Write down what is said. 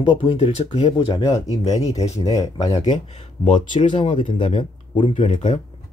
문법 포인트를 체크해보자면 이 many 대신에 만약에 much를 사용하게 된다면 옳은 표현일까요?